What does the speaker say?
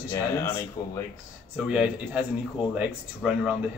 Highlands. Unequal legs. So yeah, it has unequal legs to run around the